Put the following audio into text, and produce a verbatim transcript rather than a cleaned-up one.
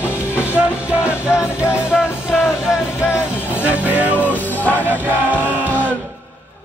Pönttöön, pönttöön, pönttöön, ne pieus Heineken!